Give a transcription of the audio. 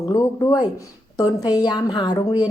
ลูกด้วย ตนพยายามหาโรงเรียน